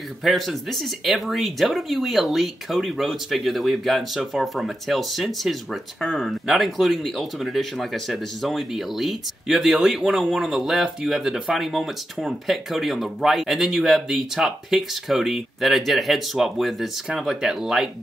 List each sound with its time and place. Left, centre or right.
0.2 s speech: centre